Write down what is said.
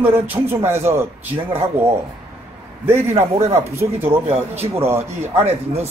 오늘은 청소만 해서 진행을 하고 내일이나 모레나 부속이 들어오면 이 친구는 이 안에 있는